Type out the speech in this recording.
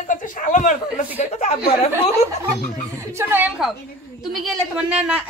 কত শালা মার না, ঠিক আছে, আব্বু আর আব্বু। শোনো, এম খাও। তুমি গেলে তোমার না।